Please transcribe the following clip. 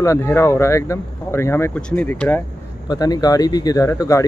अंधेरा हो रहा है एकदम और यहाँ में कुछ नहीं दिख रहा है, पता नहीं गाड़ी भी किधर है, तो गाड़ी।